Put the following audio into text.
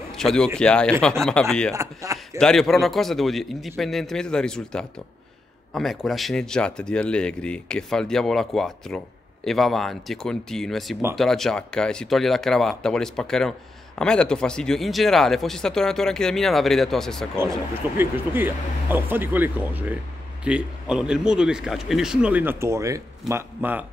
C'ha due occhiaie, mamma mia. Dario, però una cosa devo dire, indipendentemente dal risultato, a me quella sceneggiata di Allegri che fa il diavolo a 4 e va avanti e continua e si butta la giacca e si toglie la cravatta, vuole spaccare. A me ha dato fastidio. In generale, fossi stato allenatore anche del Milan, avrei detto la stessa cosa. No, questo qui, allora, fa di quelle cose che allora, nel mondo del calcio, e nessun allenatore, ma